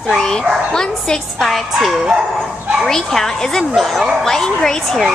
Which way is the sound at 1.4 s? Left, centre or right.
Centre.